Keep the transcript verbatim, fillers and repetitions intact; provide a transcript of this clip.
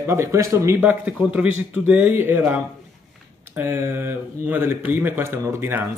Vabbè, questo MiBACT contro Visit Today era eh, una delle prime, questa è un'ordinanza.